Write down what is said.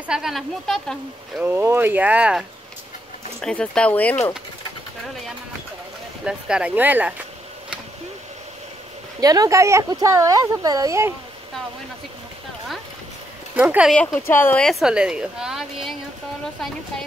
Salgan las mutatas. Oh, ya. Eso está bueno. Pero le llaman las carañuelas. Las carañuelas. Yo nunca había escuchado eso, pero bien. No, estaba bueno así como estaba, ¿ah? Nunca había escuchado eso, le digo. Ah, bien, yo todos los años cae.